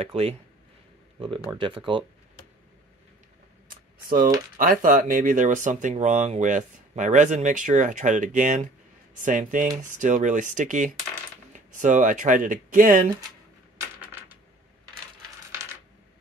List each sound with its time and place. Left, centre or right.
0.0 s speech: right
1.5 s speech: right
3.6 s a sound: right
4.6 s speech: right
13.7 s typewriter: centre